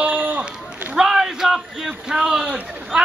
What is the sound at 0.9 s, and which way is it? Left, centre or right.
A man's voice, centre.